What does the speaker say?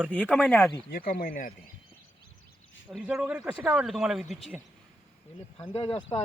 एका महिन्याआधी? एका महिन्याआधी. रिझल्ट वगैरे कसे काय वाटले तुम्हाला विद्युतचे? पहिले फांद्या जास्त.